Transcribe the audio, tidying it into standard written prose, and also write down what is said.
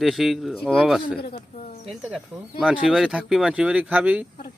দেশি অভাব আছে। মানসি বাড়ি থাকবি, মানসি বাড়ি খাবি।